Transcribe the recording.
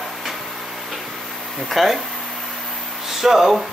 Okay, so